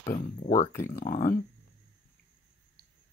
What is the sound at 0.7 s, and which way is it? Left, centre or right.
Speech, centre.